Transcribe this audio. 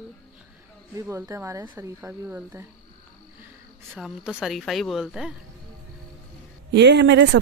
भी बोलते हैं हमारे, शरीफा भी बोलते हैं, हम तो शरीफा ही बोलते हैं। ये है मेरे।